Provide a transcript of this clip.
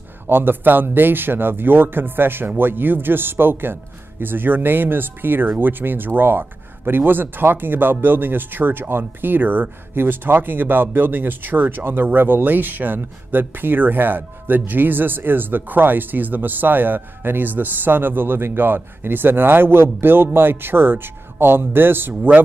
On the foundation of your confession, what you've just spoken. He says, your name is Peter, which means rock. But he wasn't talking about building his church on Peter. He was talking about building his church on the revelation that Peter had, that Jesus is the Christ, he's the Messiah, and he's the Son of the living God. And he said, and I will build my church on this